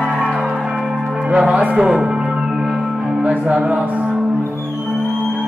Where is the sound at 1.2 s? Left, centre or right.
Right.